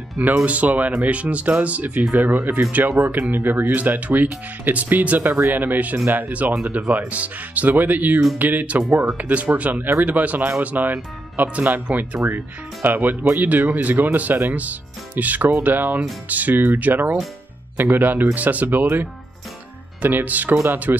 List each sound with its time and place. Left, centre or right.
0.2 s speech: right